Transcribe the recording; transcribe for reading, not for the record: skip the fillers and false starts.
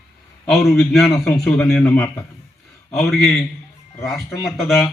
ಅವರು ವಿಜ್ಞಾನ ಸಂಶೋಧನೆಯನ್ನು ಮಾಡ್ತಾರೆ. ಅವರಿಗೆ ರಾಷ್ಟ್ರಮಟ್ಟದ.